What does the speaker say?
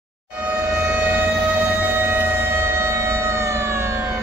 (no speech)